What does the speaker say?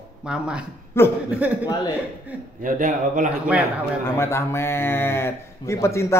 Mamat. Loh, Wale. Ya udah nggak apa-apa lah, Ahmed, Ahmed. Ahmed Ahmed. Ki pecinta.